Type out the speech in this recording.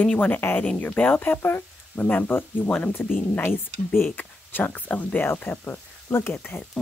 Then you want to add in your bell pepper. Remember, you want them to be nice big chunks of bell pepper. Look at that.